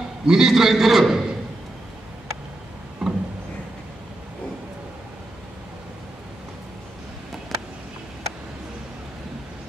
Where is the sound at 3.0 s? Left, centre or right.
Centre.